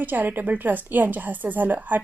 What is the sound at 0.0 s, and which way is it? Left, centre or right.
A woman's voice, right.